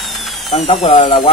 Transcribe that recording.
Tăng tốc là qua.